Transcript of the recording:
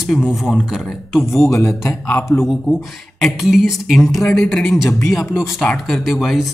पे move on कर रहे हैं, तो वो गलत है। आप लोगों को at least intraday trading जब भी आप लोग स्टार्ट करते हो गाइस,